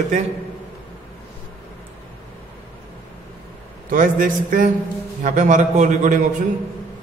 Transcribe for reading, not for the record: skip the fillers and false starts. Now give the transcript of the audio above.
लेते हैं। तो गाइस देख सकते हैं यहाँ पे हमारा call recording option.